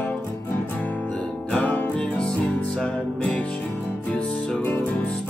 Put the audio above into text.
The darkness inside makes you feel so small.